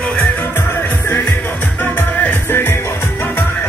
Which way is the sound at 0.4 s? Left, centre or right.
Left.